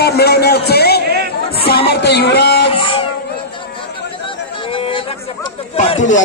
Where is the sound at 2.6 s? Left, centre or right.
Left.